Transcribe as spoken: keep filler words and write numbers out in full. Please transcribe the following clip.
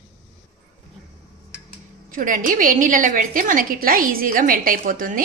చూడండి, వేడి నీళ్ళలో పెడితే మనకి ఇట్లా ఈజీగా మెల్ట్ అయిపోతుంది.